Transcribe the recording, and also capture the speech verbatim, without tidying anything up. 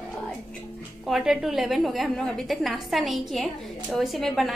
Quarter to eleven हो गया, हम लोग अभी तक नाश्ता नहीं किए। तो वैसे मैं बना।